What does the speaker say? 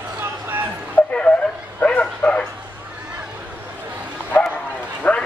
Okay, riders, Ravenstein. Comes ready.